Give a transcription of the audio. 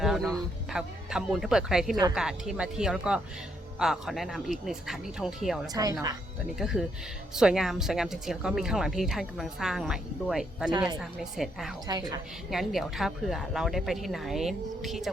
แล้วเนาะทำบุญถ้าเปิดใครที่มีโอกาสที่มาเที่ยวแล้วก็ ขอแนะนำอีกหนึ่งสถานที่ท่องเที่ยวแล้วกันเนาะ ใช่ค่ะ ตัวนี้ก็คือสวยงามสวยงามจริงๆแล้วก็มีข้างหลังที่ท่านกำลังสร้างใหม่ด้วย ตอนนี้ยังสร้างไม่เสร็จอ้าวโอเค ใช่ค่ะ งั้นเดี๋ยวถ้าเผื่อเราได้ไปที่ไหนที่จัง